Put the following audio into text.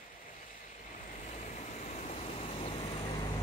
(no speech)